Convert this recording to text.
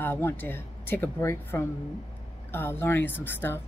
I want to take a break from learning some stuff.